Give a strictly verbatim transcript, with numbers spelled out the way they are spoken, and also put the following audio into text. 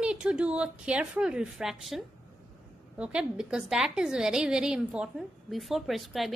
Need to do a careful refraction, okay, because that is very very important before prescribing.